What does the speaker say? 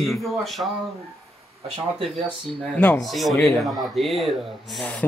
Impossível achar uma TV assim, né? Não, sem orelha na madeira.